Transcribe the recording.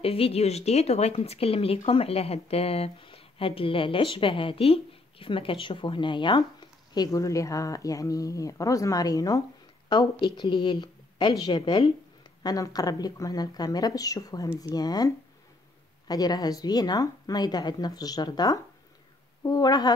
فيديو جديد وبغيت نتكلم لكم على هاد العشبه هذه. كيف ما كتشوفوا هنايا كيقولوا لها يعني روزمارينو أو اكليل الجبل. أنا نقرب لكم هنا الكاميرا باش تشوفوها مزيان. هذه راها زوينة نايضه عندنا في الجرده وراها.